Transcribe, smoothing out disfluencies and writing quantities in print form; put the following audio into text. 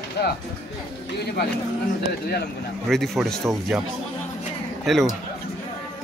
Ready for the stall, yeah. Hello.